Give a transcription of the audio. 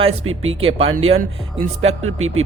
SP PK Pandian, inspector PP.